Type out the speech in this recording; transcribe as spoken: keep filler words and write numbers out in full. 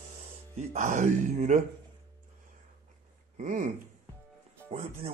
Y, ay, mira. Mmm. Oye, tiene